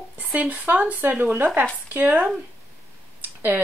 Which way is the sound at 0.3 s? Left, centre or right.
Right.